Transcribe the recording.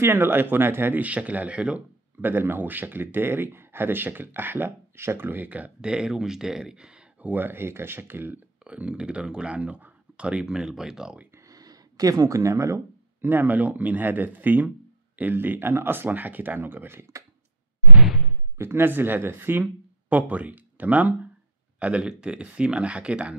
في عندنا الايقونات هذه شكلها الحلو، بدل ما هو الشكل الدائري هذا الشكل أحلى، شكله هيك دائري ومش دائري، هو هيك شكل نقدر نقول عنه قريب من البيضاوي. كيف ممكن نعمله؟ نعمله من هذا الثيم اللي أنا أصلا حكيت عنه قبل هيك. بتنزل هذا ال theme Popori، تمام؟ هذا الثيم أنا حكيت عنه.